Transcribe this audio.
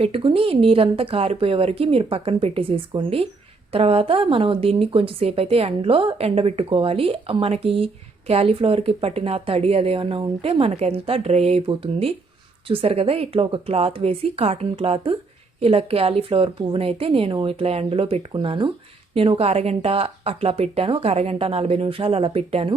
పెట్టుకుని నీరంతా కారిపోయే వరకు మీరు పక్కన పెట్టేసేసుకోండి. తర్వాత మనం దీన్ని కొంచెంసేపు అయితే ఎండలో ఎండబెట్టుకోవాలి. మనకి క్యాలీఫ్లవర్కి పట్టిన తడి అదేమన్నా ఉంటే మనకెంత డ్రై అయిపోతుంది. చూసారు కదా, ఇట్లా ఒక క్లాత్ వేసి కాటన్ క్లాత్ ఇలా క్యాలీఫ్లవర్ పువ్వునైతే నేను ఇట్లా ఎండలో పెట్టుకున్నాను. నేను ఒక అరగంట అట్లా పెట్టాను, ఒక అరగంట 40 నిమిషాలు అలా పెట్టాను.